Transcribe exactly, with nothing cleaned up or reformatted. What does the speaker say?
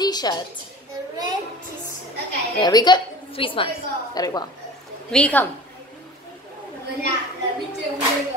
T-shirt. The red t-shirt. Very good. Three smiles. Very well. Vi, come.